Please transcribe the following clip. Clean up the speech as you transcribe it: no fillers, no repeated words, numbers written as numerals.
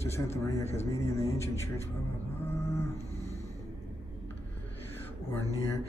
To Santa Maria Cosmedin in the ancient church, blah, blah, blah. Or near.